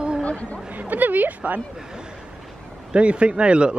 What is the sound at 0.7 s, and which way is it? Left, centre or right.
Speech, right.